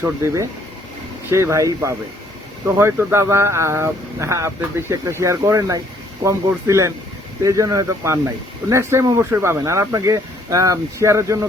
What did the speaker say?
দিবে সেই ভাই পাবে। তো হয়তো দাদা আপনি বেশি একটা শেয়ার করেন নাই, কম করছিলেন, তো এই জন্য হয়তো পান নাই। তো নেক্সট টাইম অবশ্যই পাবেন। আর আপনাকে শেয়ারের জন্য।